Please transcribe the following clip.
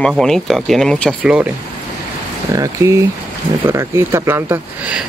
Más bonita, tiene muchas flores. Aquí, por aquí, esta planta.